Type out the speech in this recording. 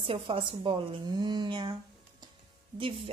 Se eu faço bolinha.